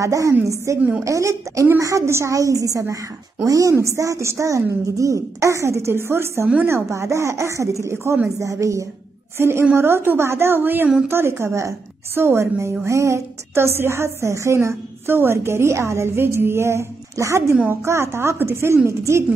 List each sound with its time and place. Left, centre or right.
0.0 s a woman's voice: right
9.4 s a woman's voice: right